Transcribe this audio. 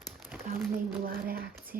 Така в неї була реакція.